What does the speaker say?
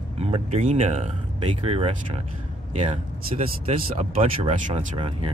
Madrina Bakery Restaurant. Yeah, so there's a bunch of restaurants around here.